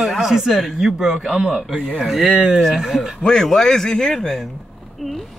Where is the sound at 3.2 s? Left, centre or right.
Centre.